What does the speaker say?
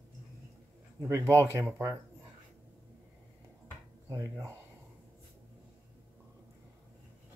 Your big ball came apart. There you go.